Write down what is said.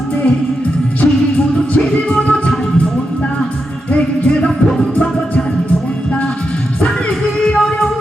지리고도 지리고도 잘 온다. 앵계다 품바도 잘 온다. 살기 어려운.